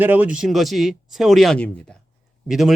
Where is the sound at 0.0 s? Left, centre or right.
Centre.